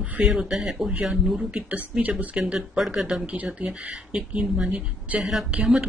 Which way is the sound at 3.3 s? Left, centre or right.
Right.